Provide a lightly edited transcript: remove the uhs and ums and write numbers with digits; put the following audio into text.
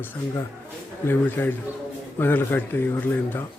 ಸಂಘ ಲಿಮಿಟೆಡ್, ಬದಲಕಟ್ಟೆ ಇವರ್ಲಿಂದ.